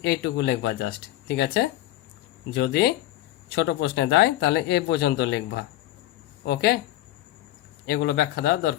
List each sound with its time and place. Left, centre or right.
0.0 s speech: left
7.9 s speech: left